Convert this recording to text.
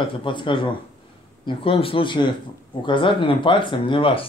Я подскажу. Ни в коем случае указательным пальцем не лазь.